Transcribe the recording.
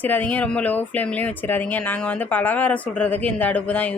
வச்சிடாதீங்க, ரொம்ப லோ ஃப்ளேம்லேயும் வச்சிடாதீங்க. நாங்கள் வந்து பலகாரம் சுடுறதுக்கு இந்த அடுப்பு தான்.